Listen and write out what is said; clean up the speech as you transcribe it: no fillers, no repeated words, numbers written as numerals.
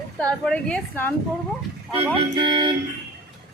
তারপরে গিয়ে স্নান করব আবার।